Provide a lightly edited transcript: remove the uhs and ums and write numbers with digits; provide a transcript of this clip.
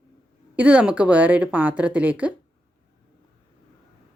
ഇത് നമുക്ക് വേറൊരു പാത്രത്തിലേക്ക്.